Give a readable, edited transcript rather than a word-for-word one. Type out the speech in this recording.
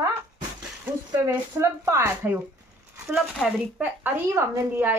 उस पे वे स्लब आया था, यो स्लब फैब्रिक पे। अरे हमने लिया।